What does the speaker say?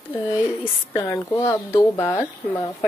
इस प्लांट को आप 2 बार।